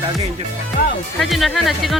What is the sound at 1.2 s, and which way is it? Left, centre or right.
Speech, centre.